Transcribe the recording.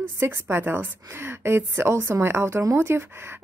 Six petals. It's also my outer motif.